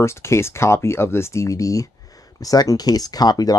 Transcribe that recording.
First case copy of this DVD. My second case copy that